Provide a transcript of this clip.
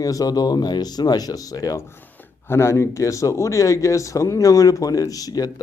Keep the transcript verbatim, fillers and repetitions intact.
에서도 말씀하셨어요. 하나님께서 우리에게 성령을 보내주시겠다.